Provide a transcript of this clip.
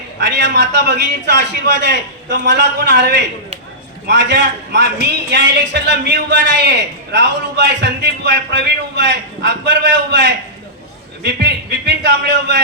आणि या माता भगिनींचा आशीर्वाद आहे, तर मला कोण हरवेल? मी या इलेक्शनला मी उभा नाहीये, राहुल उभा आहे, संदीप उभा आहे, प्रवीण उभा आहे, अकबरभाई उभा आहे, बिपिन कांबळे उभा आहे.